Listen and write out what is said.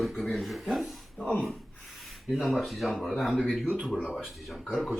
Göbeğim yürürken, tamam mı? Yeniden başlayacağım bu arada. Hem de bir YouTuber'la başlayacağım. Karı koca.